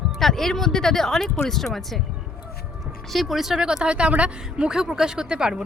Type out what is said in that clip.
এর মধ্যে তাদের অনেক পরিশ্রম আছে, সেই পরিশ্রমের কথা হয়তো আমরা মুখেও প্রকাশ করতে পারবো।